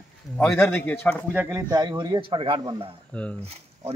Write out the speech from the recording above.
और इधर देखिए छठ पूजा के लिए तैयारी हो रही है, छठ घाट बन रहा है। और।